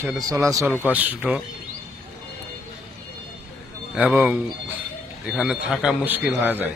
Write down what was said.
চলাচল কষ্ট এবং এখানে থাকা মুশকিল হয়ে যায়।